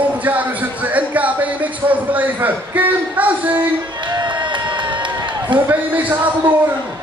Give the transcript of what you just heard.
Volgend jaar dus het NK BMX mogen beleven. Kim Huizing. Voor BMX Apeldoorn.